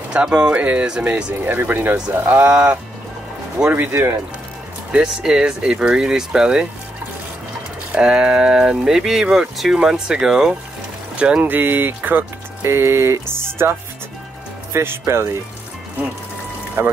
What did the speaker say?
Tabo is amazing. Everybody knows that. What are we doing? This is a Barilis belly. And maybe about 2 months ago, Jundi cooked a stuffed fish belly. And we're